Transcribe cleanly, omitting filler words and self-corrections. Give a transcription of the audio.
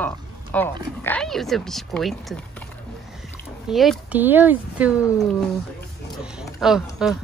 Ó, ó, caiu seu biscoito. Meu Deus do... Ó, ó.